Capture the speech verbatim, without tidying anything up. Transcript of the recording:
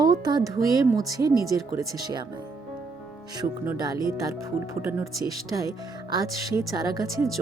তা ধুয়ে মুছে নিজের করেছে সে আমায়। শুকনো ডালে তার ফুল ফোটানোর চেষ্টায় আজ সে চারাগাছে।